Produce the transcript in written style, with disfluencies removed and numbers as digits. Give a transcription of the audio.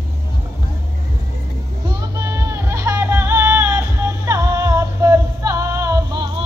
Ku berharap tetap bersama.